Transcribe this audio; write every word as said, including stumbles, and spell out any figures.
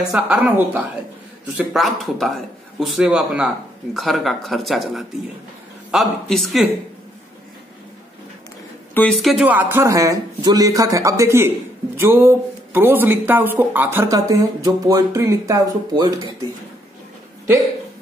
पैसा अर्न होता है, जो उसे प्राप्त होता है, उससे वह अपना घर का खर्चा चलाती है। अब इसके तो इसके जो आथर हैं, जो लेखक हैं, अब देखिए जो प्रोज लिखता है उसको आथर कहते हैं, जो पोएट्री लिखता है उसको पोएट कहते हैं, ठीक।